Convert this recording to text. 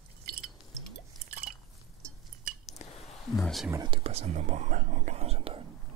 No sé si me la estoy pasando bomba, aunque no se.